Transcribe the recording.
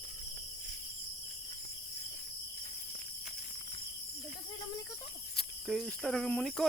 Dagat sila mo ni ko to. Kay star mo ni ko.